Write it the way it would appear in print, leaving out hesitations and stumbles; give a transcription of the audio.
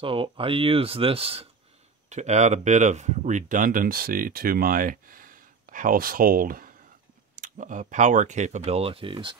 So I use this to add a bit of redundancy to my household power capabilities.